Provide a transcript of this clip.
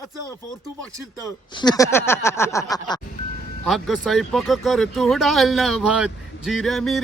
Four तू बघशील तर. अग स्वयंपाक कर तू डाल ना भात जिऱ्या मिऱ्या.